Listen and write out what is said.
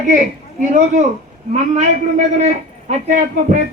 ఈరోజు మన నాయకుడి మీదనే హత్యాయత్న ప్రయత్నం.